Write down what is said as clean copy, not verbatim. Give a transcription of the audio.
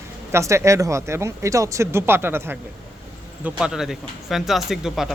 কাজটা অ্যাড হওয়াতে। এবং এটা হচ্ছে দোপাট্টাটা থাকবে, দোপাট্টাটা দেখুন, ফ্যান্টাস্টিক দোপাট্টা।